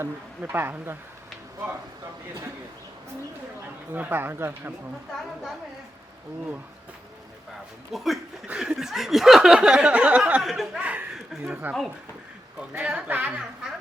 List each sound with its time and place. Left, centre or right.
0.0 s speech: right
3.9 s speech: right
7.9 s speech: centre
8.5 s a sound: centre
10.4 s speech: centre
10.8 s a sound: centre
11.6 s speech: right